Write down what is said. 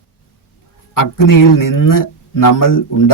അഗ്നിയിൽ നിന്ന് നമ്മൾ.